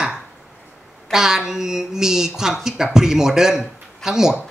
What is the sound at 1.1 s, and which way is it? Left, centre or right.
A woman's voice, centre.